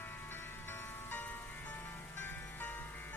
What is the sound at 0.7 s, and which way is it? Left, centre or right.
Music, left.